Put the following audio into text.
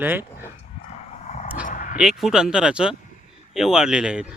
आहेत. 1 फूट अंतराचं हे वाढलेले आहेत.